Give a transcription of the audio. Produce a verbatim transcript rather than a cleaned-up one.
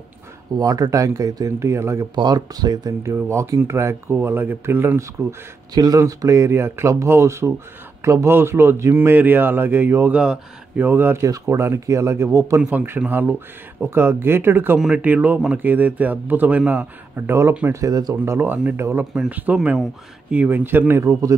Water tank అయితే ఏంటి, అలాగే పార్క్స్ అయితే ఏంటి, వాకింగ్ ట్రాక్, అలాగే చిల్డ్రన్స్కు children's play area, club house, club హౌస్లో జిమ్ ఏరియా, అలాగే యోగా యోగా చేసుకోవడానికి, అలాగే open function hall, ఒక గేటెడ్ కమ్యూనిటీలో మనకి ఏదైతే అద్భుతమైన డెవలప్మెంట్స్ ఏదైతే ఉండాలో అన్ని డెవలప్మెంట్స్తో మేము ఈ వెంచర్ని రూపుదిద్దు.